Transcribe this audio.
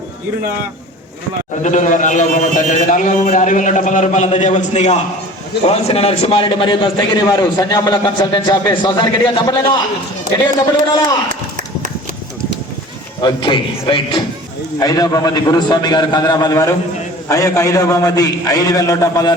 ప్రొద్దుటూరు వారు నాలుగవ బహుమతి సాధించారు. నాలుగవ బహుమతి 6,116 రూపాయలు అందజేయవలసిందిగా కోల్సిన నరసింహారెడ్డి మరియు దస్తగిరి వారు, సంజామల కన్సల్టెన్సీ ఆఫీస్. ఒకసారి గట్టిగా చప్పట్లేనా? గట్టిగా చప్పట్లు కొట్టాలా? Okay, right. ఐదవ బహుమతి గురుస్వామి గారు, కాదరాబాద్ వారు. ఆ యొక్క ఐదవ బహుమతి 5,116.